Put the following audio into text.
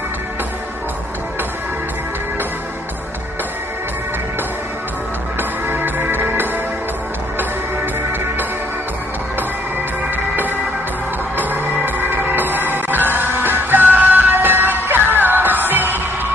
No la conocí.